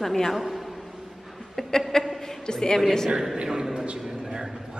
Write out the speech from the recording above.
Let me out. Just the ammunition. They don't even let you in there.